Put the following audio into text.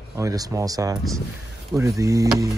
Only the small size. What are these?